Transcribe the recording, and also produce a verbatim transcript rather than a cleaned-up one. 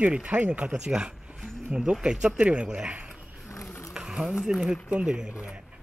よりタイの形がもうどっか行っちゃってるよね、これ。完全に吹っ飛んでるよね、これ。